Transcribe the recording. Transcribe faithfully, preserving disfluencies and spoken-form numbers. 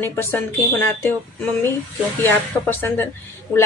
पसंद की बनाते हो मम्मी, क्योंकि आपका पसंद गुलाब।